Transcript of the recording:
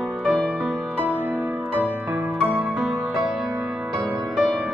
(no speech)